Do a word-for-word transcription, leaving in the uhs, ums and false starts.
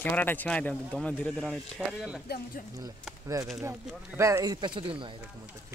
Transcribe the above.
କ୍ୟାମେରାଟା ଛୁଆଇଁ ଦିଅନ୍ତୁ ତମେ ଧୀରେ ଧୀରେ ଆଣି। দে দে দে, এই পেছন দিকে নয়, এরকম।